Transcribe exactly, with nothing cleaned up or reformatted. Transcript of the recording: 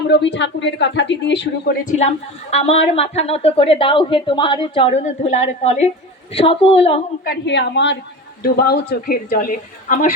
রবি ঠাকুরের কথাটি দিয়ে শুরু করেছিলাম, আমার মাথা নত করে দাও হে তোমার চরণ ধুলার তলে, সকল অহংকার হে আমার ডুবাও চোখের জলে। আমার।